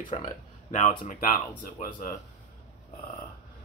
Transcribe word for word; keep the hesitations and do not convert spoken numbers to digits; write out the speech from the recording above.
From it. Now it's a McDonald's. It was a uh,